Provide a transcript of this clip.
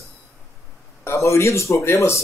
A maioria dos problemas